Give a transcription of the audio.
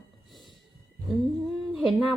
เห็นหน้า